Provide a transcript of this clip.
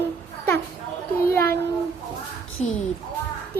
ตะเกียน ขีด